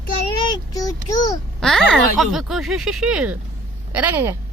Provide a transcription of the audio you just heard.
Cucu. Ah, kopi kususu. Kadang.